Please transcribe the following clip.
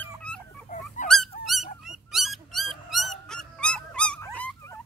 (no speech)